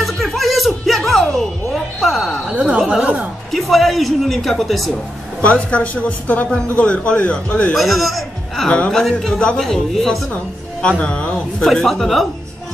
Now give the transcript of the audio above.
O que foi isso? E é gol! Opa! Valeu não, valeu não. Que foi aí, Júnior Lima, que aconteceu? Rapaz, o cara chegou chutando a perna do goleiro. Olha aí, ó. Olha aí, olha aí. não, Ah, o cara mas eu dava gol. Não falta não. Ah, não. Foi falta não?